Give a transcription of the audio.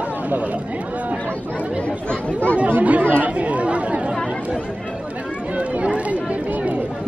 Bah voilà.